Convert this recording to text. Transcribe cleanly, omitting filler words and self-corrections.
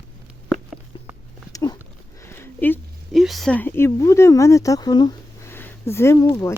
О, і все. І буде в мене так воно зимувати.